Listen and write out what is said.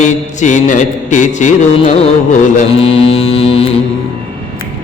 ఇచ్చినట్టి చిరునవ్వులం.